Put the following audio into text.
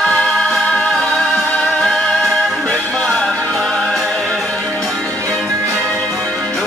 Break my mind.